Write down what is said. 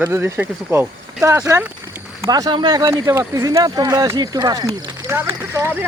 উদ্দেশ্যে কিছু কও। তা আসেন, বাস আমরা একলা নিতে পারতেছি না, তোমরা আসি একটু বাস নিয়ে।